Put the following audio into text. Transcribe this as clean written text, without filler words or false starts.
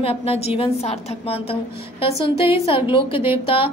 मैं अपना जीवन सार्थक मानता हूँ। यह सुनते ही स्वर्गलोक के देवता।